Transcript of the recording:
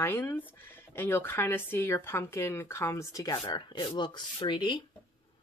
And you'll kind of see your pumpkin comes together. It looks 3D.